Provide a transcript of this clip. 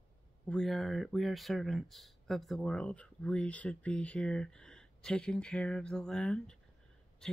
We are servants of the world. We should be here taking care of the land,